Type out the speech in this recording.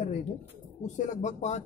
कर रहे थे, उससे लगभग 5।